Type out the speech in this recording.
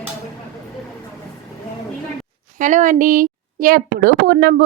Hello అండి, ఎప్పుడు పూర్ణం.